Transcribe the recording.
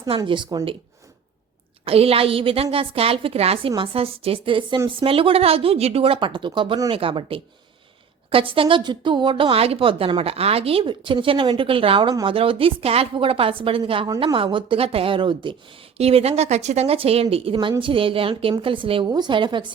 స్నానం చేసుకోండి. ఇలా ఈ విధంగా స్కాల్ప్కి రాసి మసాజ్ చేస్తే స్మెల్ కూడా రాదు, జిడ్డు కూడా పట్టదు, కొబ్బరి నూనె కాబట్టి. ఖచ్చితంగా జుట్టు ఊడడం ఆగిపోద్ది అనమాట. ఆగి చిన్న చిన్న వెంట్రుకలు రావడం మొదలవుద్ది. స్కాల్ప్ కూడా పలచబడింది కాకుండా మా ఒత్తుగా తయారవుద్ది. ఈ విధంగా ఖచ్చితంగా చేయండి. ఇది మంచిది, ఎలాంటి కెమికల్స్ లేవు, సైడ్ ఎఫెక్ట్స్.